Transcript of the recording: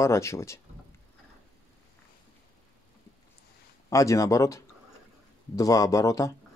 Поворачивать. Один оборот, два оборота.